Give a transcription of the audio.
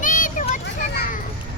হচ্ছে না।